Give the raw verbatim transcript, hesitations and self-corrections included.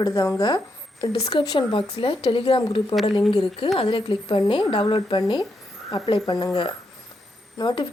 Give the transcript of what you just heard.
Description பாக்ஸில் Telegram குரூப்போட link இருக்குது. அதில் கிளிக் பண்ணி டவுன்லோட் பண்ணி அப்ளை பண்ணுங்கள். நோட்டிஃபிகேஷன்.